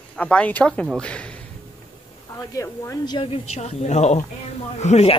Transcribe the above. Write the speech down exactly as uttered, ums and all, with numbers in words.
I'm buying you chocolate milk. I'll get one jug of chocolate No. and water.